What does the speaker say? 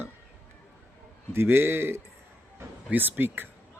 The way we speak.